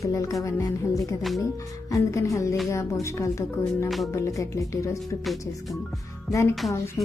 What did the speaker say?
పిల్లలకి అవన్నీ అన్హెల్దీ కదండి, అందుకని హెల్దీగా పోషకాలతో కూడిన బొబ్బర్లు కట్లెట్ ఈరోజు ప్రిపేర్ చేసుకుందాం. దానికి కావాల్సిన